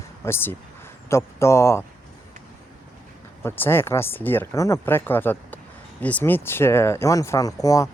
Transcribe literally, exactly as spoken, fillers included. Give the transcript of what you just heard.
осіб. Тобто, оце якраз лірика. Ну, наприклад, от візьміть е, Іван Франко.